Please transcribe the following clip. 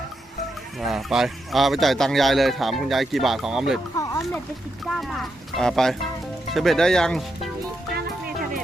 ไปจ่ายตังค์ยายเลยถามคุณยายกี่บาทของออมเล็ต ของออมเล็ตไป19 บาท ไปเชเบตได้ยัง น่ารักเนี่ยเฉ